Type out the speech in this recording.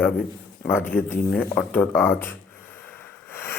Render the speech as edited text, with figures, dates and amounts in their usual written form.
যাবে আজকের দিনে, অর্থাৎ আজ।